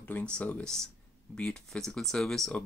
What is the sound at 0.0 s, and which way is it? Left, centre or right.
Speech, centre.